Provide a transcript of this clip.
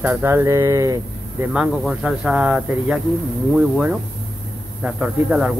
Tartar de mango con salsa teriyaki, muy bueno. Las tortitas, las